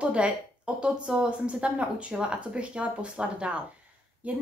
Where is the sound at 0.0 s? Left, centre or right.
Right.